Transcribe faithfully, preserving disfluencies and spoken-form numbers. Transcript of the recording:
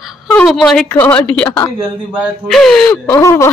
Oh my God यार, इतनी जल्दी बाय थोड़ी। Oh.